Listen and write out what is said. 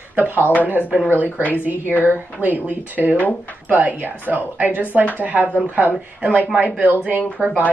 The pollen has been really crazy here lately too. But yeah, so I just like to have them come, and like my building provides